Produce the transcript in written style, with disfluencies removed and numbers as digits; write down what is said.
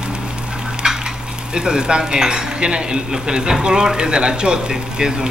Estas están, tienen lo que les da el color es el achote, que es un